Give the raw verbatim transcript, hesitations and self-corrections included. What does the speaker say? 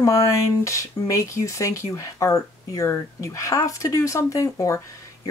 Mind make you think you are you're you have to do something, or